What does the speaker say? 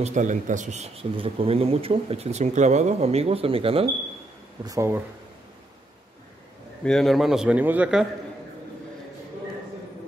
Unos talentazos, se los recomiendo mucho. Échense un clavado, amigos de mi canal, por favor. Miren, hermanos, venimos de acá.